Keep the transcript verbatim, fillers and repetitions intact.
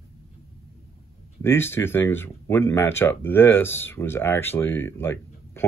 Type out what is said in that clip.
These two things wouldn't match up. This was actually like